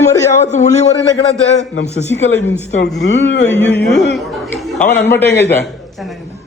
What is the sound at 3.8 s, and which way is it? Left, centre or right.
Speech, centre.